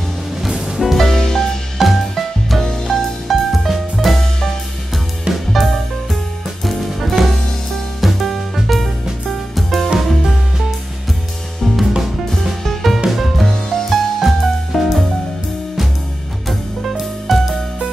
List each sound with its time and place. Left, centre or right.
0.5 s music: centre
0.8 s music: centre
1.8 s music: centre
5.5 s music: centre
11.6 s music: centre
17.3 s music: centre